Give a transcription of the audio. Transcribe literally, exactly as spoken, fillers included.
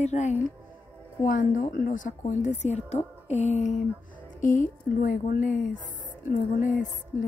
Israel cuando lo sacó del desierto eh, y luego les, luego les, les